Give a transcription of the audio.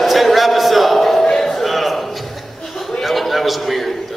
Ted, wrap us up. That was weird.